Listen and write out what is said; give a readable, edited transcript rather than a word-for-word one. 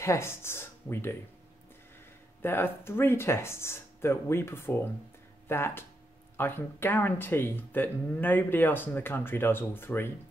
Tests we do. There are three tests that we perform that I can guarantee that nobody else in the country does all three.